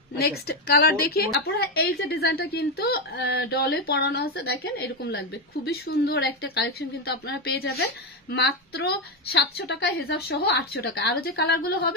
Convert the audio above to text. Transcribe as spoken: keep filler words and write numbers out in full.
Next colour দেখি আপনারা। এই যে ডিজাইনটা কিন্তু ডলে পরানো আছে, দেখেন এরকম লাগবে। খুবই সুন্দর একটা কালেকশন কিন্তু আপনারা পেয়ে যাবেন মাত্র সাতশো টাকা, হেজাব সহ আটশো টাকা। আরো যে কালার গুলো হবে।